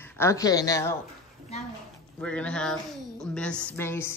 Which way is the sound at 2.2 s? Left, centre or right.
Centre.